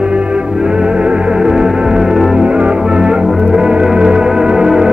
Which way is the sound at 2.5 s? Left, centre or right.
Right.